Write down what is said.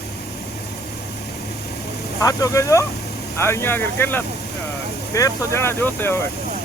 સાચો કહેજો, આ અહીંયા આગળ કેટલા 1300 જણા જોશે હવે.